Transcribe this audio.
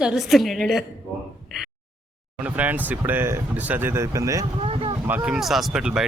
అరుస్తున్నాడు. ఫ్రెండ్స్, ఇప్పుడే డిశ్చార్జ్ అయితే అయిపోయింది. మా కిమ్స్ హాస్పిటల్ బయట.